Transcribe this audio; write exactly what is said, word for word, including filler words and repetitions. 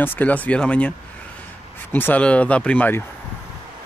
Se calhar se vier amanhã, começar a dar primário.